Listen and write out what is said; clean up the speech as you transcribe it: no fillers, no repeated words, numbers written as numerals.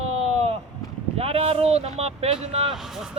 ಯಾರ್ಯಾರು ನಮ್ಮ ಪೇಜನ್ನ ಹೊಸ.